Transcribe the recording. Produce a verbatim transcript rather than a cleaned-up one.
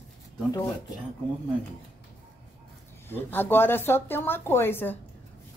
Tanto da terra como na vida. Todos. Agora só tem uma coisa.